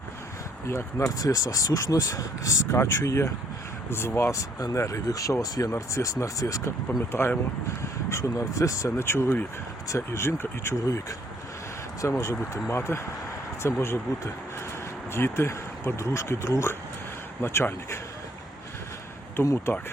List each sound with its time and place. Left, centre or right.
0.7 s speech: left
8.2 s speech: left
9.0 s speech: left
12.0 s speech: left
12.4 s speech: left
15.1 s speech: left
19.4 s speech: left